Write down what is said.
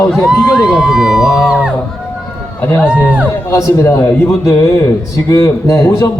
제가 비교돼가지고 와. 안녕하세요. 네, 반갑습니다. 네, 이분들 지금 네. 오전.